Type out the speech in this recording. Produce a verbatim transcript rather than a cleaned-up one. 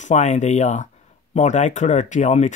Find the uh, molecular geometry.